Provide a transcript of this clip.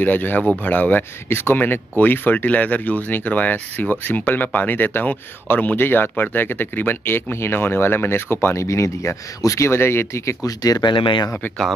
जो है वो भरा हुआ है। इसको मैंने कोई फर्टिलाइज़र यूज़ नहीं करवाया, सिंपल मैं पानी देता हूँ। और मुझे याद पड़ता है कि तकरीबन एक महीना होने वाला है मैंने इसको पानी भी नहीं दिया। उसकी वजह ये थी कि कुछ देर पहले मैं यहाँ पे काम